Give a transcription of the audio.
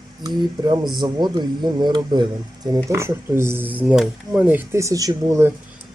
І прямо з заводу її не робили. Це не те, що хтось зняв. У мене їх тисячі були.